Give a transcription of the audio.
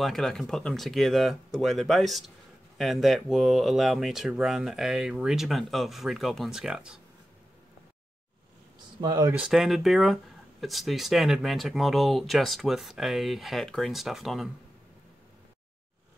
Like it, I can put them together the way they're based, and that will allow me to run a regiment of Red Goblin Scouts. This is my Ogre Standard Bearer. It's the standard Mantic model, just with a hat green stuffed on him.